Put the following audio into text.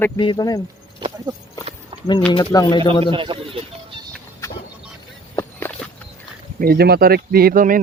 Dito, men. Men, ingat lang, medyo matarik. Medyo matarik dito, men.